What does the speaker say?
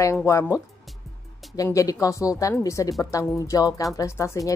Frank Wormuth yang jadi konsultan bisa dipertanggungjawabkan prestasinya.